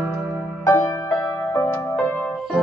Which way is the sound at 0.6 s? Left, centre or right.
Left.